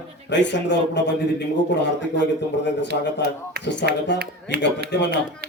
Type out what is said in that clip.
ರೈತ ಸಂಘದವರು ಕೂಡ ಬಂದಿದ್ದೀರಿ, ನಿಮಗೂ ಕೂಡ ಹಾರ್ದಿಕವಾಗಿ ತುಂಬ ಹೃದಯದ ಸ್ವಾಗತ, ಸುಸ್ವಾಗತ. ಈಗ ಪದ್ಯವನ್ನ.